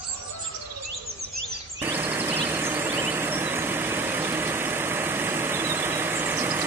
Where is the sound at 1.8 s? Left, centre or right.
Centre.